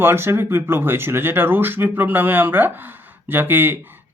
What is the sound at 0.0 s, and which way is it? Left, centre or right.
Speech, right.